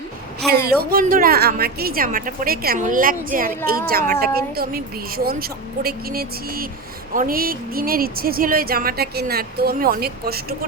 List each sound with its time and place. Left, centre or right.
0.4 s speech: centre
0.8 s speech: right